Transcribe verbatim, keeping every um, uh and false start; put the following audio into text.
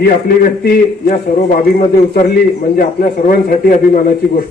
ही आपली व्यक्ती या सर्व बाबीमध्ये उतरली म्हणजे आपल्या सर्वांसाठी अभिमानाची गोष्ट.